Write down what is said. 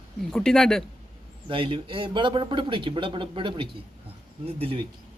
കുട്ടി നാട്. ഇവിടെ ഇവിടെ ഇവിടെ പിടിക്ക്, ഇവിടെ ഇവിടെ ഇവിടെ പിടിക്ക്. ആ, ഇനി ഇതിൽ വെക്ക്.